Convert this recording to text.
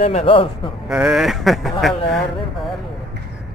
Temeroso. No, le da rifa.